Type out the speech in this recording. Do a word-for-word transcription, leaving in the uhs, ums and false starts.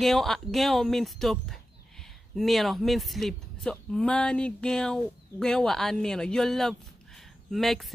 Gengo means stop. Nino means sleep. So mani gengo gengo wa an nino. Your love makes.